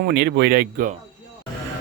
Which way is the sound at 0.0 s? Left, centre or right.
Right.